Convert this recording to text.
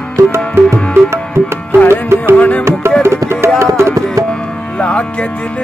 ہائے نی ہݨ مکر ڳیا جے، لا کے دل۔